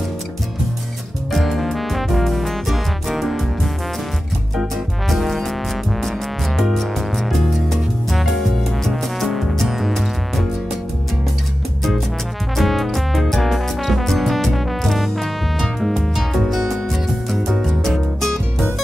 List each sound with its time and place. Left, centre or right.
1.3 s music: centre
12.5 s music: centre